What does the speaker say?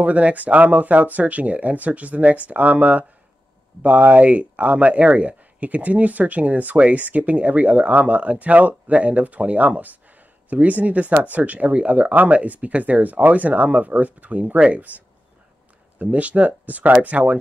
Over the next Amah without searching it, and searches the next Amah by Amah area. He continues searching in this way, skipping every other Amah until the end of 20 Amos. The reason he does not search every other Amah is because there is always an Amah of earth between graves. The Mishnah describes how one